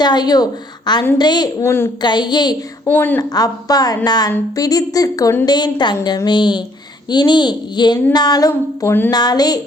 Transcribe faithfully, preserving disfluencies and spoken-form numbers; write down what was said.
அன்றே உன் கையை உன் அப்பா நான் பிடித்து கொண்டேன் தங்கமே. இனி என்னாலும் பொன்னாலே.